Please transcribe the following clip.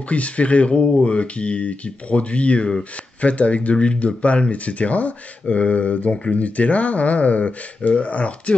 Ferrero qui produit faite avec de l'huile de palme, etc. Donc le Nutella. Hein, alors.